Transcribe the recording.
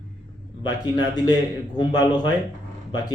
বাকি না দিলে ঘুম ভালো হয়, বাকি।